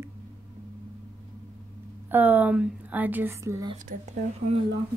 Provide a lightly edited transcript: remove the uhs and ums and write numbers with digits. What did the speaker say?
I just left the telephone alone.